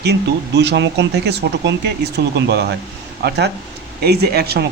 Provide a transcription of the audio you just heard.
কিন্তু দুই সমকোণ থেকে ছোট কোণকে স্থূলকোণ বলা হয়। অর্থাৎ এই যে এক সমকোণ।